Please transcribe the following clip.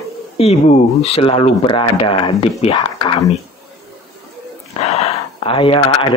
Ibu selalu berada di pihak kami. Ayah.